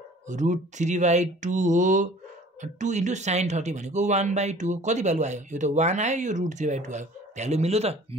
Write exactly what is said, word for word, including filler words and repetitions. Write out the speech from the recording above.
Root three by two हो। Two into sine thirty भनेको one by two हो। कति भ्यालु आयो? यो त वान आयो, यो root three by two आयो। भ्यालु मिल्यो त?